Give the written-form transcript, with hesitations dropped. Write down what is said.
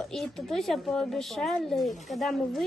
И татуся пообещали, когда мы.